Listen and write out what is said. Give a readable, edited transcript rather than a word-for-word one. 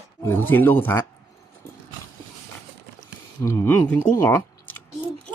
เหลือลูกชิ้นลูกสุดท้าย กินกุ้งเหรอ กิน